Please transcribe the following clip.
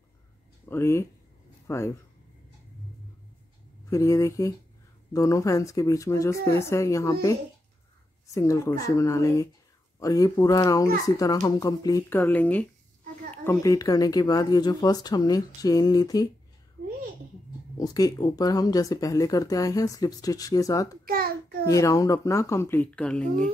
और ये 5। फिर ये देखिए दोनों फैंस के बीच में जो स्पेस है यहाँ पे सिंगल क्रोशिया बना लेंगे और ये पूरा राउंड इसी तरह हम कंप्लीट कर लेंगे। कंप्लीट करने के बाद ये जो फर्स्ट हमने चेन ली थी उसके ऊपर हम जैसे पहले करते आए हैं स्लिप स्टिच के साथ ये राउंड अपना कंप्लीट कर लेंगे।